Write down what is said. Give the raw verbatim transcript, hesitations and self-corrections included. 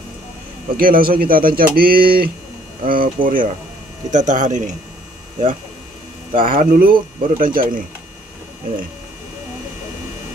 Oke, langsung kita tancap di uh, power. Kita tahan ini ya. Tahan dulu baru tancap ini. Ini.